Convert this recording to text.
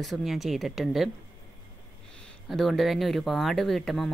ഞാൻ ചെയ്തിട്ടുണ്ട്. അതുകൊണ്ട് തന്നെ ഒരുപാട് വീട്ടമ്മ.